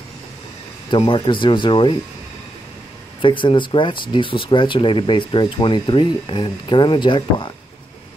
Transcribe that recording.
DeMarcus 008, Fixing the Scratch, Diesel Scratcher, Lady Base Player 23, and Carolina Jackpot.